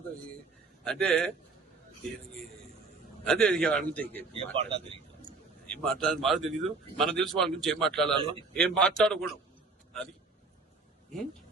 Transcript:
అంటే దీనికి అదే ఇక అడిగితే ఇంకేం ఏం మాట్లాడాలి? ఏం మాట్లాడాలి మాకు తెలియదు. మనం తెలుసు వాళ్ళ గురించి ఏం మాట్లాడాలో, ఏం మాట్లాడకూడదు అది.